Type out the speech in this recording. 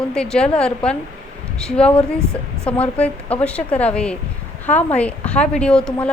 ते जल अर्पण शिवावरती समर्पित अवश्य करावे. हा व्हिडिओ तुम्हाला.